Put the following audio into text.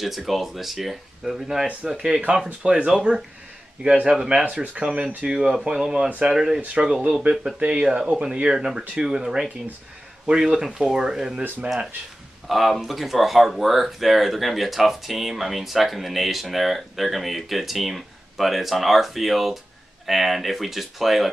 Digits of goals this year. That'll be nice. Okay, conference play is over. You guys have the Masters come into Point Loma on Saturday. It struggled a little bit, but they opened the year at number 2 in the rankings. What are you looking for in this match? Looking for hard work. They're going to be a tough team. I mean, second in the nation. They're going to be a good team, but it's on our field, and if we just play like